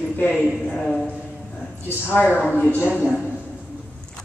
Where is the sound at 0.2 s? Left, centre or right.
Left.